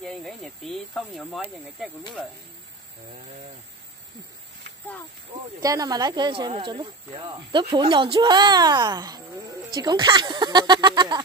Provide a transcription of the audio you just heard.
Ces nkawd ib niam txiv thauj me nyuam mog ces nkawd caij kuv lub lawm. Caij no mas lawv kawg ntshe mus tso lub. Twb phuv nyom ntsuag, tsis koob qha.